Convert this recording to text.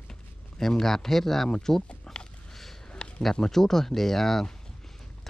Em gạt hết ra một chút, gạt một chút thôi để.